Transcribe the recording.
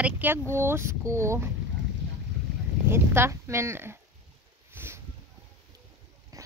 Riktiga gåsko. Titta, men.